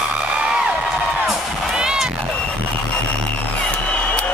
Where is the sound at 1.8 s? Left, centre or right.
Centre.